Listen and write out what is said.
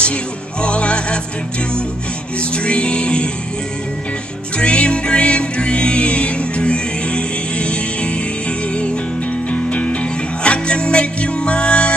You, all I have to do is dream, dream, dream, dream, dream. I can make you mine.